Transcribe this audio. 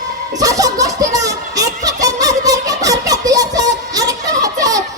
শাসক গোষ্ঠীরা এক হচ্ছে নারীদেরকে টার্গেট দিয়েছে, আরেকটা হচ্ছে।